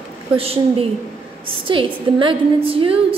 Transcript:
Question B. State the magnitude.